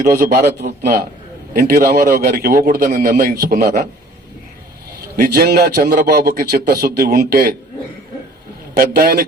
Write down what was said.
ఈరోజు భారతరత్న ఎన్టీ రామారావు గారికి ఇవ్వకూడదని నిర్ణయించుకున్నారా? నిజంగా చంద్రబాబుకి చిత్తశుద్ధి ఉంటే పెద్ద ఆయన.